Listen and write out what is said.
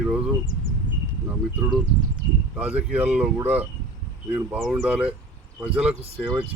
ఈరోజు నా మిత్రుడు రాజకీయాల్లో కూడా నేను బాగుండాలి, ప్రజలకు సేవ.